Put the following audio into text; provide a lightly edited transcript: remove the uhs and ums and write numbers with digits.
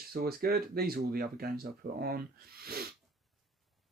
It's always good. These are all the other games I put on.